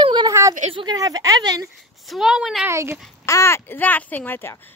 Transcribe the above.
What we're going to have is we're going to have Evan throw an egg at that thing right there.